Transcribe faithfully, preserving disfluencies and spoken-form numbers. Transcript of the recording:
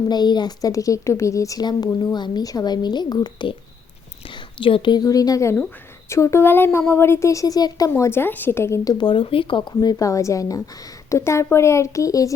আমরা এই রাস্তা দিকে একটু বেরিয়েছিলাম, বুনু আমি সবাই মিলে ঘুরতে। যতই ঘুরি না কেন, ছোটোবেলায় মামা বাড়িতে এসে যে একটা মজা, সেটা কিন্তু বড় হয়ে কখনোই পাওয়া যায় না। তো তারপরে আর কি এই যে।